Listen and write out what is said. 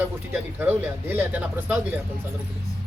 गोष्टी त्यांनी ठरवल्या, दिल्या, त्यांना प्रस्ताव दिले, आपण सादर केले.